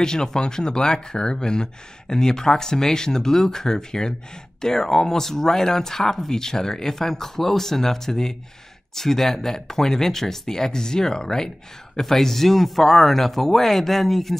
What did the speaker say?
Original function, the black curve, and the approximation, the blue curve here, they're almost right on top of each other if I'm close enough to that point of interest, the x0, right? If I zoom far enough away, then you can